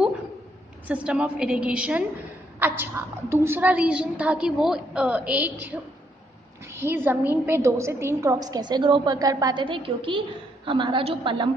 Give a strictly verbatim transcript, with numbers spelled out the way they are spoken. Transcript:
System of irrigation. अच्छा, दूसरा reason था कि वो एक ही ज़मीन पे दो से तीन क्रॉप्स कैसे ग्रो कर पाते थे, क्योंकि हमारा जो पलम।